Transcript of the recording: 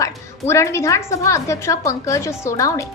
उरण विधानसभा अध्यक्ष पंकज सोनावणे.